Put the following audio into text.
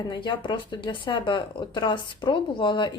Я просто для себе от раз спробувала.